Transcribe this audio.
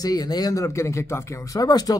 and they ended up getting kicked off campus. So I still.